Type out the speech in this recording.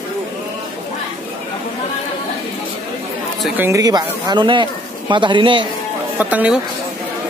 Sik keng mriki, Pak, anune mataharine peteng niku.